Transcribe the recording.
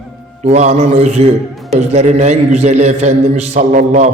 Duanın özü, sözlerin en güzeli Efendimiz sallallahu